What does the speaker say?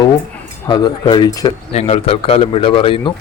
അത് കഴിച്ച് ഞങ്ങൾ തൽക്കാലം വിട പറയുന്നു.